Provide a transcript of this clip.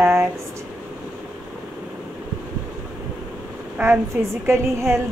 Relaxed. I am physically healthy.